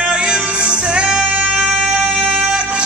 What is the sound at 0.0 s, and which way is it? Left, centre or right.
Music, right.